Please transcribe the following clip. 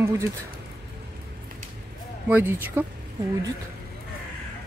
Будет водичка. Будет.